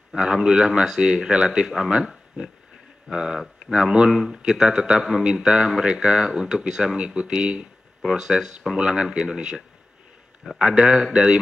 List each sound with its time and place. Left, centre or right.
0.1 s speech: centre
3.1 s speech: centre
10.6 s speech: centre